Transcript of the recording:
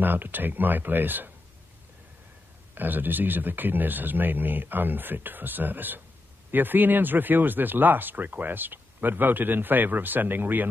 Now to take my place, as a disease of the kidneys has made me unfit for service. The Athenians refused this last request, but voted in favor of sending.